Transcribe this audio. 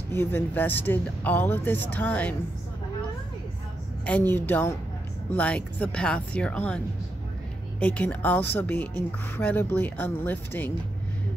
You've invested all of this time and you don't like the path you're on. It can also be incredibly unlifting.